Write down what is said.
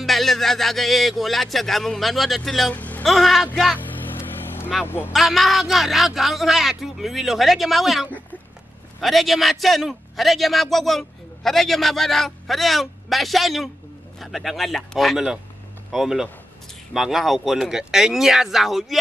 Bel zaza ge ko la che ga mun manwa da tilan in haka mago amma haka raga in haya tu mi wilo hare ge ma wayan hare ge ma chenu hare ge ma gwagwan hare ge ma faɗa hare yan ba shanu abadan Allah. Hawo milo, hawo milo. Ma nga hawo ko ni ge enya za ho.